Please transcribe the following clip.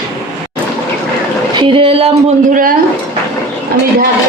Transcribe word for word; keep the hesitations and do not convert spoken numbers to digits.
ফিরে এলাম বন্ধুরা, আমি ঢাকা।